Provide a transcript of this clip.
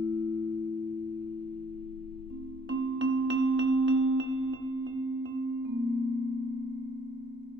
(no speech)